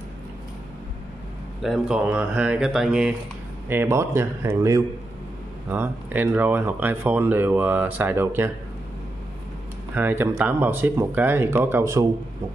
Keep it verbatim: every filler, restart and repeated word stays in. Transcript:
Đây em còn hai cái tai nghe AirPods nha, hàng new. Đó, Android hoặc iPhone đều uh, xài được nha. hai trăm tám mươi bao ship một cái thì có cao su một.